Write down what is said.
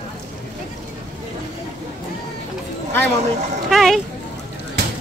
Hi, Mommy. Hi.